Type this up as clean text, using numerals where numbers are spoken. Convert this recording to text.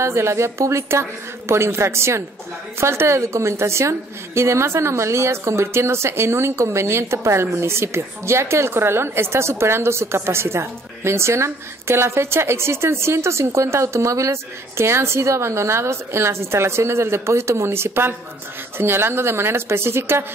De la vía pública por infracción, falta de documentación y demás anomalías, convirtiéndose en un inconveniente para el municipio, ya que el corralón está superando su capacidad. Mencionan que a la fecha existen 150 automóviles que han sido abandonados en las instalaciones del depósito municipal, señalando de manera específica.